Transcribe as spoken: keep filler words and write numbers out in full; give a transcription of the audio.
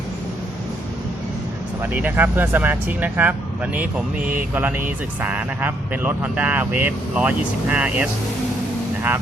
สวัสดีนะครับเพื่อนสมาชิกนะครับ วันนี้ผมมีกรณีศึกษานะครับ เป็นรถ Honda Wave หนึ่งร้อยยี่สิบห้า เอส นะครับ